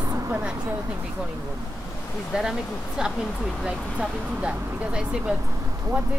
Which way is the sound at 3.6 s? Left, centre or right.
Centre.